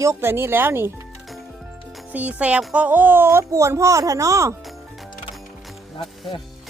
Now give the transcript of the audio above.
ยกแต่นี่แล้วนี่ สี่แสบก็โอ้ยป่วนพ่อเถอะเนาะ รักแท้